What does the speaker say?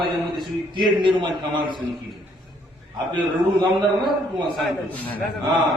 समाजामध्ये सगळी तेढ निर्माण ह्या माणसाने केली. आपल्याला रडून जमणार ना, तुम्हाला सांगतो. हा.